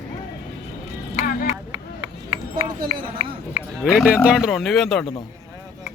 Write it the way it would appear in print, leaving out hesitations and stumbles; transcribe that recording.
Rate ఎంత అంటున్నావు? నువ్వెంత అంటున్నావు?